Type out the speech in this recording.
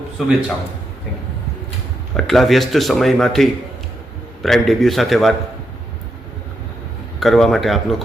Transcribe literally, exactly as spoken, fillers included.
શુભેચ્છાઓ. Thank you. આટલા વ્યસ્ત સમયમાંથી પ્રાઇમ ડેબ્યુ સાથે વાત કરવા માટે આપનો.